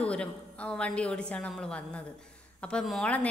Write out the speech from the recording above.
ദൂരം വണ്ടി ഓടിച്ചാണ് നമ്മൾ വന്നത്. അപ്പോൾ മോളെ.